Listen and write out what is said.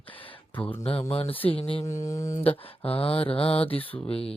ಪೂರ್ಣ ಮನಸ್ಸಿನಿಂದ ಆರಾಧಿಸುವೆ.